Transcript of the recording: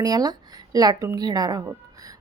याला लाटून घेणार आहोत.